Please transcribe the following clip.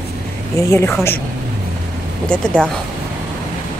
Я еле хожу. Вот это да.